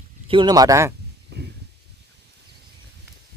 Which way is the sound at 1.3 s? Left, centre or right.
Right.